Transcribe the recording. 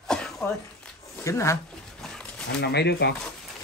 Ôi. Chín hả? Anh là mấy đứa con?